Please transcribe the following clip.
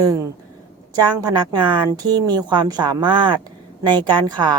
1. จ้างพนักงานที่มีความสามารถในการขาย